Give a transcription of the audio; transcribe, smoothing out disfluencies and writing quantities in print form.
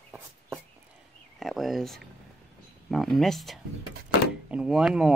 That was Mountain Mist. And one more.